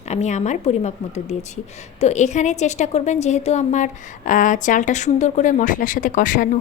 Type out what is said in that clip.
আমি আমার পরিমাপ মতো দিয়েছি। তো এখানে চেষ্টা করবেন, যেহেতু আমার চালটা সুন্দর করে মশলার সাথে কষানো।